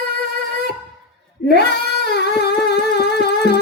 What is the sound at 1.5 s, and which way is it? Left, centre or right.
Singing, left.